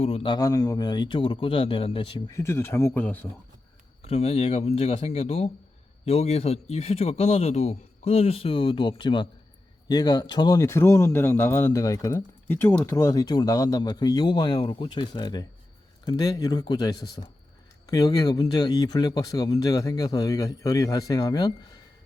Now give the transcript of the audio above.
나가는 거면 이쪽으로 꽂아야 되는데 지금 휴즈도 잘못 꽂았어. 그러면 얘가 문제가 생겨도 여기에서 이 휴즈가 끊어져도 끊어질 수도 없지만 얘가 전원이 들어오는 데랑 나가는 데가 있거든. 이쪽으로 들어와서 이쪽으로 나간단 말이야. 그럼 이 방향으로 꽂혀 있어야 돼. 근데 이렇게 꽂아 있었어. 그 여기가 문제가, 이 블랙박스가 문제가 생겨서 여기가 열이 발생하면.